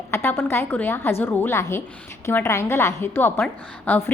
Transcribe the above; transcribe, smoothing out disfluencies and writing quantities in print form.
आता आपण काय करूया, हा जो रोल आहे किंवा ट्रायंगल आहे तो आपण.